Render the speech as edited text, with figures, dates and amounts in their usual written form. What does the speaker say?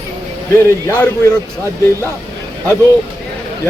ಬೇರೆ ಯಾರಿಗೂ ಇರೋಕ್ಕೆ ಸಾಧ್ಯ ಇಲ್ಲ. ಅದು.